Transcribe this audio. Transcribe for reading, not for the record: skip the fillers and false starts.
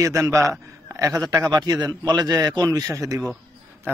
দেন বা 1000 টাকা পাঠিয়ে দেন, বলে যে কোন বিশ্বাসে দিব।